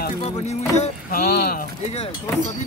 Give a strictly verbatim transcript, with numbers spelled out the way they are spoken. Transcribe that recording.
कृपा बनी हुई है। हाँ ठीक है, तो सभी।